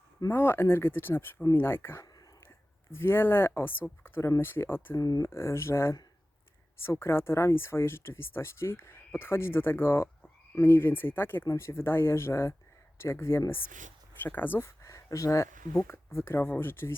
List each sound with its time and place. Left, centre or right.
0.3 s speech: left
4.9 s speech: left
5.2 s speech: left
14.8 s speech: left